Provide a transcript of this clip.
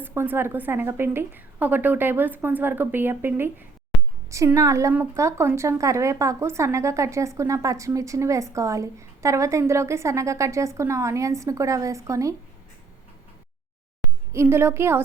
Spoons వరకు శనగపిండి, ఒక 2 టేబుల్ స్పూన్స్ వరకు బియ్యపిండి, చిన్న అల్లం ముక్క, కొంచెం కరివేపాకు, సన్నగా కట్ చేసుకున్న పచ్చిమిర్చిని వేసుకోవాలి. తర్వాత ఇందులోకి సన్నగా కట్ చేసుకున్న ఆనియన్స్ని కూడా వేసుకొని ఇందులోకి.